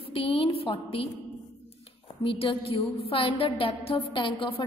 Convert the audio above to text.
1540 meter cube. Find the depth of tank of a